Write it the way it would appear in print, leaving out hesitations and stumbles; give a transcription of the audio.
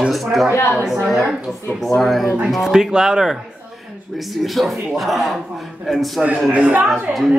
Just got up the blind. Speak louder. We see the flop, and suddenly a